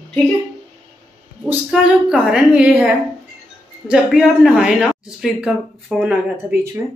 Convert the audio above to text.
ठीक है। उसका जो कारण ये है, जब भी आप नहाए ना, जसप्रीत का फोन आ गया था बीच में।